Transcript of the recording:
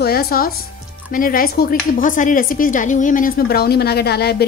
Soya sauce. मैंने rice कुकरी की बहुत सारी रेसिपीज़ डाली हुई है, मैंने उसमें ब्राउनी बना के डाला है,